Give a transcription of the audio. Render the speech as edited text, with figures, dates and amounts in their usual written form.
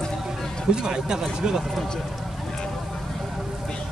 보지 마. 이따가 집에 가서.